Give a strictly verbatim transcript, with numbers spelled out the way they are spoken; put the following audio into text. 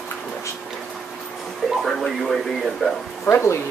Friendly U A V inbound. Friendly.